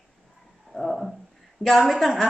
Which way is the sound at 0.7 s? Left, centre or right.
Centre.